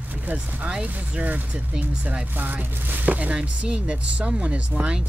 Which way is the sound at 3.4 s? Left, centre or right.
Centre.